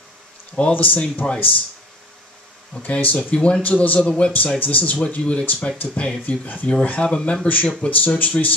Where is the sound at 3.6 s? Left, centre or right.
Left.